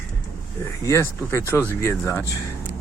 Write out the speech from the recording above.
Jest tutaj co zwiedzać.